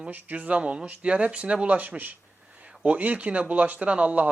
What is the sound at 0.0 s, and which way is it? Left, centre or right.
Speech, right.